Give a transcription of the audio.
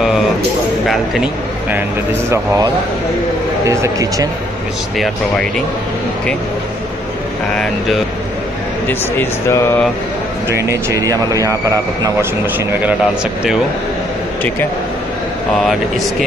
Balcony and this is the hall, this is the kitchen which they are providing. Okay, and this is the drainage area, मतलब यहाँ पर आप अपना washing machine वगैरह डाल सकते हो, ठीक है। और इसके